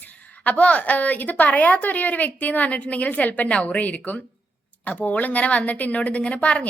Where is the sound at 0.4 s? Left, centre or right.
Left.